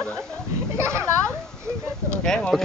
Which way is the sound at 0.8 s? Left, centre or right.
Right.